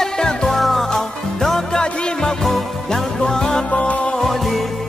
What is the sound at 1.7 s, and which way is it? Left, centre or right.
Music, left.